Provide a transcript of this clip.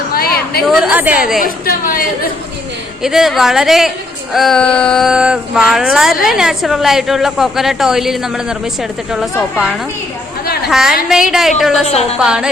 അതെ അതെ, ഇത് വളരെ വളരെ നാച്ചുറൽ ആയിട്ടുള്ള കോക്കനട്ട് ഓയിലിൽ നമ്മൾ നിർമ്മിച്ചെടുത്തിട്ടുള്ള സോപ്പാണ്. ഹാൻഡ് മെയ്ഡ് ആയിട്ടുള്ള സോപ്പാണ്.